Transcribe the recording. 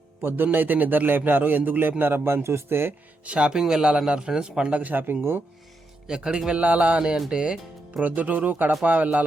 పొద్దున్నైతే నిద్ర లేపినారు. ఎందుకు లేపినారబ్బా అని చూస్తే షాపింగ్ వెళ్ళాలన్నారు ఫ్రెండ్స్. పండగ షాపింగు. ఎక్కడికి వెళ్ళాలా అని అంటే ప్రొద్దుటూరు, కడప వెళ్ళాలి.